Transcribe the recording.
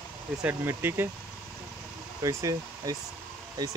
इस साइड मिट्टी के, तो ऐसे ऐसे।